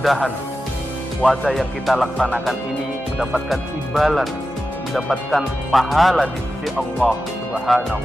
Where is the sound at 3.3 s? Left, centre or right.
Centre.